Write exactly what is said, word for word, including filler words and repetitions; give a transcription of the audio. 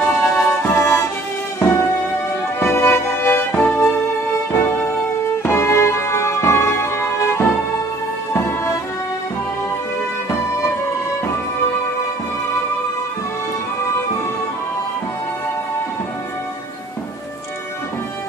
(no speech)